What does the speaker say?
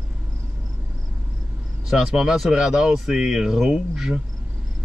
Ça, en ce moment, sur le radar, c'est rouge.